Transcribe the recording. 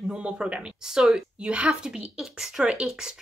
normal programming. So you have to be extra, extra